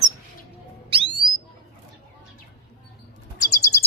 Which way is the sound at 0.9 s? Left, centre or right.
Right.